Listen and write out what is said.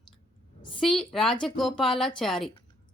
C Rajagopalachari.